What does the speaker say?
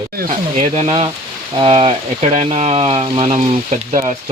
ఏదైనా ఎక్కడైనా మనం పెద్ద.